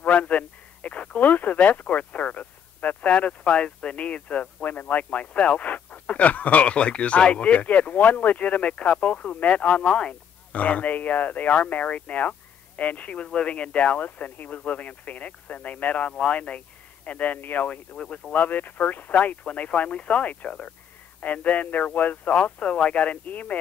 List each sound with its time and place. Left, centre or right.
0.0 s speech: left